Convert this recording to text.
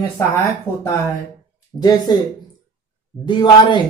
में सहायक होता है। जैसे दीवारें।